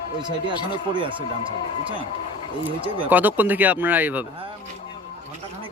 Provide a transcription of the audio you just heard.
ওই সাইডে এখনো পড়ে আছে ডান সাইডে, বুঝছেন? এই হয়েছে ব্যাপার। কতক্ষণ থেকে আপনারা এইভাবে? হ্যাঁ, ঘন্টাখানেক।